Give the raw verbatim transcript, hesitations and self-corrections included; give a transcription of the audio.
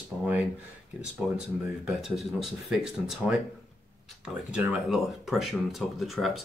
Spine, get the spine to move better so it's not so fixed and tight. And we can generate a lot of pressure on the top of the traps.